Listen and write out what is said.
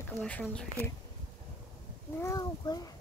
Look at my friends right here. No, where?